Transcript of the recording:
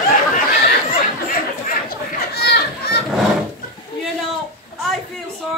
You know, I feel sorry.